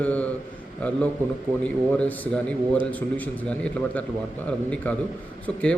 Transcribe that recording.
లో కొనుక్కొని ఓఆర్ఎస్ కానీ ఓఆర్ఎల్ సొల్యూషన్స్ కానీ ఎట్లా పడితే అట్లా వాడుతున్నారు, అవన్నీ కాదు. సో కేవలం.